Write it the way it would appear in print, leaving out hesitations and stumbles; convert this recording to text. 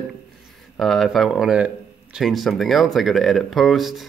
If I want to change something else, I go to edit post.